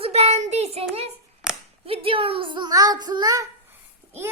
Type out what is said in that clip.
Beğendiyseniz videomuzun altına.